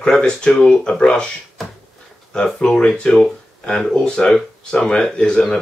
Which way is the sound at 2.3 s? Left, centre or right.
Centre.